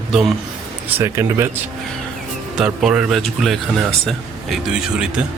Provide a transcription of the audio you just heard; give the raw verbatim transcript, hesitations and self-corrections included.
একদম second batch, তারপরের ব্যাচগুলো এখানে আছে এই দুই ঝুড়িতে।